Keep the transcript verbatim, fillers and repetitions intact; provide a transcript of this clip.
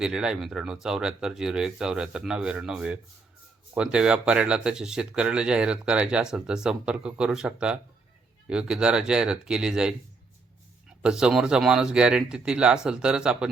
दिलेला आहे मित्रांनो, चौऱ्याहत्तर झिरो एक चौऱ्याहत्तर नव्याण्णव नव्वे. कोणत्या व्यापाऱ्याला तसेच शेतकऱ्याला जाहिरात करायची असेल तर संपर्क करू शकता. योग्य दरात जाहिरात केली जाईल, पण समोरचा माणूस गॅरंटीतील असेल तरच आपण.